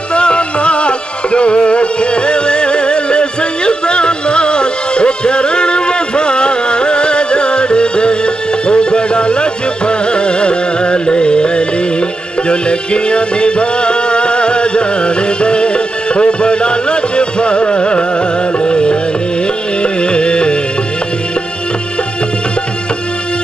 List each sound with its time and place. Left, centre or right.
0.1 s music: left